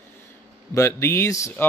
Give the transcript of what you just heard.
But these